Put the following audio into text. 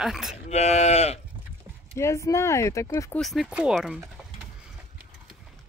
Я знаю, такой вкусный корм.